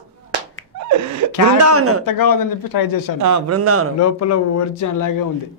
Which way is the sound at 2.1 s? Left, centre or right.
Left.